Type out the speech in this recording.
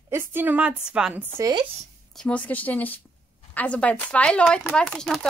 Ist die Nummer 20. Ich muss gestehen, also bei zwei Leuten weiß ich noch,